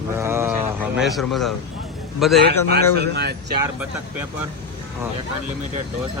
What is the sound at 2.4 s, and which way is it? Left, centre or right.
Speech, right.